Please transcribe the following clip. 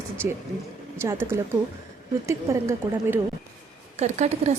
జాతకులకు వృత్తిపరంగా కూడా మీరు కర్కాటక రాశి.